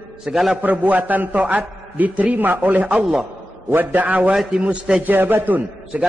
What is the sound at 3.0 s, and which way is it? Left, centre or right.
Speech, centre.